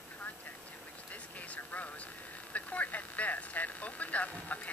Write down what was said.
Context in which this case arose, the court at best had opened up a